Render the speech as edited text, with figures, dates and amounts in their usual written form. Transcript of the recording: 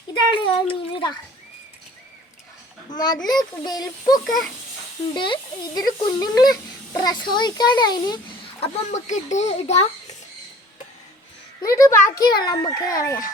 ഇതാണ് ആ മീനിടാ. നല്ല വലിപ്പമൊക്കെ ഉണ്ട്. ഇതിൽ കുഞ്ഞുങ്ങൾ പ്രസവിക്കാനായിന്. അപ്പം നമുക്ക് ഇത് ഇടാം. എന്നിട്ട് ബാക്കി വെള്ളം നമുക്ക് കളയാം.